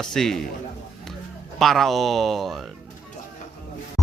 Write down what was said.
Si Paraon.